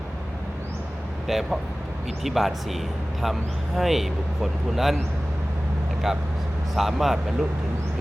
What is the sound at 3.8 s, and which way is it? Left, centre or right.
Speech, centre.